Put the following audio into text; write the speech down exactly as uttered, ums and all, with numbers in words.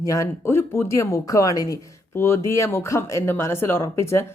ഞാൻ ഒരു പുതിയ മുഖമാണിനി, പുതിയ മുഖം എന്ന് മനസ്സിൽ ഉറപ്പിച്ച്.